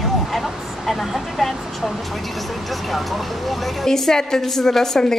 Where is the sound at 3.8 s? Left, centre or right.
Centre.